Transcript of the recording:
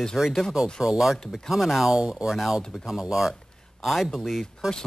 It's very difficult for a lark to become an owl or an owl to become a lark. I believe personally.